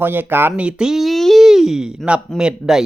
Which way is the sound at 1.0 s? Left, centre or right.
Centre.